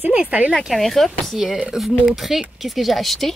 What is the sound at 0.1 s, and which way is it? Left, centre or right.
Speech, right.